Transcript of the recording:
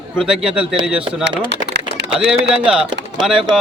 కృతజ్ఞతలు తెలియజేస్తున్నాను. అదేవిధంగా మన యొక్క